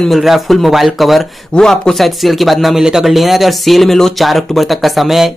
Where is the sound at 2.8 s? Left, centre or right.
Centre.